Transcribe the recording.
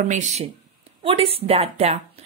Information. What is data?